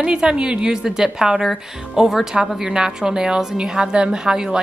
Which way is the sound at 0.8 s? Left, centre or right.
Centre.